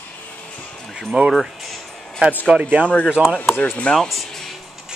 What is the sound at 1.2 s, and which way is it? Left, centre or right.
Speech, centre.